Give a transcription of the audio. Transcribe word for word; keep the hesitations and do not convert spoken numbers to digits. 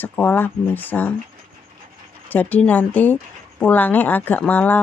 Sekolah, pemirsa. Jadi nanti pulangnya agak malam.